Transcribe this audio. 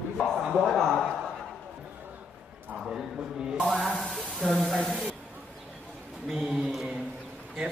300 บาท เดี๋ยวเมื่อกี้ นะเชิญไปที่ มี